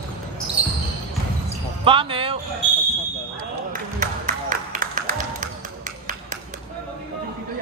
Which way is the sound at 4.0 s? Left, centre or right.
Right.